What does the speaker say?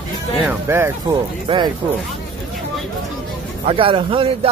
Damn, bag full, bag full. I got $100.